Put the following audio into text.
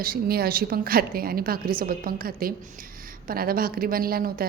मी अशी पण खाते आणि भाकरीसोबत पण खाते. पण आता भाकरी बनल्या नव्हत्या.